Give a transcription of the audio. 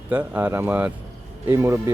আর আমার এই মুরব্বী।